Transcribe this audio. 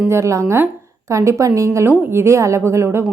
செஞ்சிடலாங்க. கண்டிப்பாக நீங்களும் இதே அளவுகளோட.